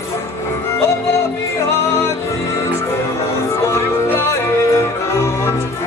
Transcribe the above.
Oblopi Haničku, svoju frajíročku.